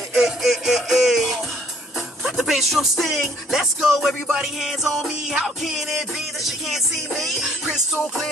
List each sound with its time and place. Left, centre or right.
0.1 s music: centre